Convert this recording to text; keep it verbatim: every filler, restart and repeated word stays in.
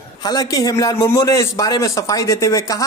हालांकि हेमलाल मुर्मू ने इस बारे में सफाई देते हुए कहा।